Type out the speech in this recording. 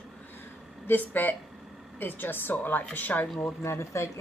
This bit is just sort of like for show more than anything.